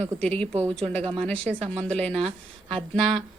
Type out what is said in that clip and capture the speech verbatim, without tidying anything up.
తిరిగి పోవుచుండగా మనష్షే సంబంధులైన అద్నా.